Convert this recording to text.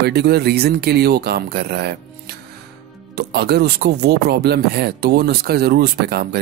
Particular reason के लिए वो काम कर रहा है। तो अगर उसको वो प्रॉब्लम है तो वो नुस्खा ज़रूर उस पर काम करेगा।